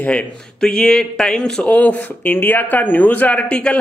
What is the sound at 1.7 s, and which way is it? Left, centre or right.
Speech, left.